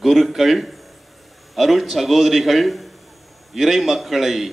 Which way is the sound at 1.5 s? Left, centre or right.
Centre.